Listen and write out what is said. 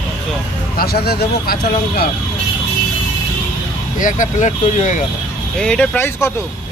তার সাথে দেবো কাঁচা লঙ্কা। এই একটা প্লেট তৈরি হয়ে গেল। এটার প্রাইস কত?